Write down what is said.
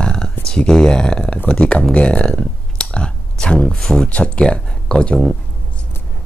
自己嘅嗰啲咁嘅曾付出嘅嗰種。